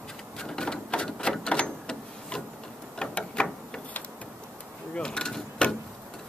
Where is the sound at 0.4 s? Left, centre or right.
Centre.